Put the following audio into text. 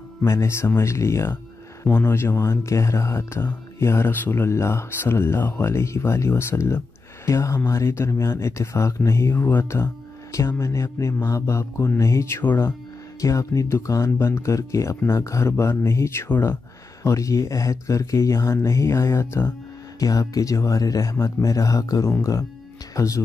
मैंने समझ लिया। वो नौजवान कह रहा था, या रसूल अल्लाह सल्लल्लाहु अलैहि वसल्लम, क्या हमारे दरमियान इत्तेफाक नहीं हुआ था? क्या मैंने अपने माँ बाप को नहीं छोड़ा? क्या अपनी दुकान बंद करके अपना घर बार नहीं छोड़ा और ये अहद करके यहाँ नहीं आया था कि आपके जवार रहमत में रहा करूँगा? हुज़ूर।